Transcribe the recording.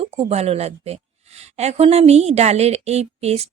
খুব ভালো লাগবে। এখন আমি ডালের এই পেস্ট।